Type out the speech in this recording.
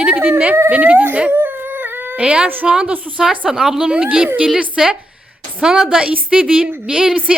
Beni bir dinle, beni bir dinle. Eğer şu anda susarsan ablan onu giyip gelirse sana da istediğin bir elbiseyi